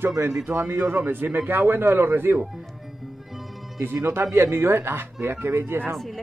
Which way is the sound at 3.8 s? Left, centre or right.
Right.